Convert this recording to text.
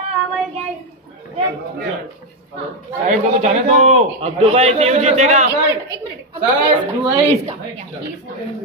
Side तो जाने दो। अब्दुल भाई, शिव जीतेगा। एक मिनट। अब्दुल भाई। Please.